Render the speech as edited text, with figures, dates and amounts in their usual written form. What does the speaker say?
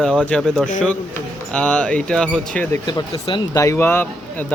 দেওয়া যাবে দর্শক। এইটা হচ্ছে দেখতে পারতেছেন দাইওয়া।